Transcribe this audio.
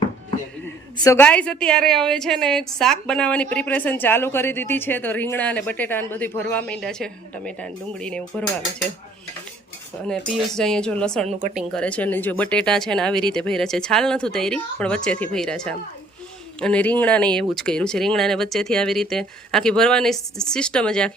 So guys, અત્યારે હવે છે ને શાક બનાવવાની પ્રિપરેશન ચાલુ કરી દીધી છે. તો રીંગણા અને બટેટા ને બધું ભરવા માંડ્યા છે, ટમેટા અને ડુંગળીને એવું ભરવાનું છે. અને પિયુષ અહીંયા જો લસણનું કટિંગ કરે છે અને જો બટેટા છે ને આવી રીતે ભર્યા છે, છાલ નથી ઉતારી પણ વચ્ચેથી ભર્યા છે આમ. અને રીંગણાને એવું જ કર્યું છે, રીંગણાને વચ્ચેથી આવી રીતે આખી ભરવાની સિસ્ટમ જ આખી.